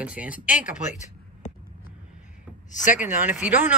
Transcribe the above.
Stands incomplete. Second down. If you don't know.